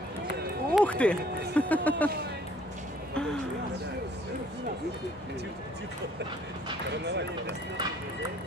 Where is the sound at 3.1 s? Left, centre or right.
Centre.